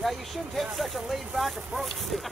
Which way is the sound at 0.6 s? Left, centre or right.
Centre.